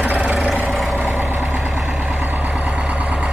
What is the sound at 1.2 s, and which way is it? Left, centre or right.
Vehicle, right.